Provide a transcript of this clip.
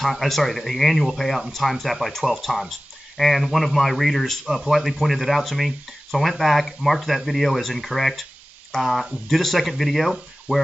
The annual payout, and times that by 12 times. And one of my readers politely pointed that out to me. So I went back, marked that video as incorrect, did a second video where